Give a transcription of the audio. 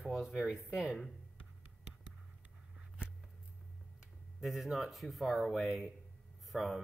Foil is very thin, this is not too far away from